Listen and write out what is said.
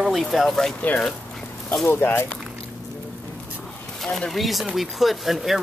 Relief valve right there, a little guy. And the reason we put an air